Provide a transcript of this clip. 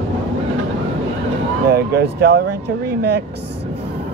There goes Jolly Rancher Remix.